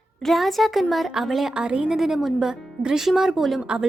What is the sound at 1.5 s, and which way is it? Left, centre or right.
Speech, right.